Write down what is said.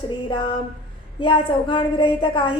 श्रीराम. या चौघांविरहित काही.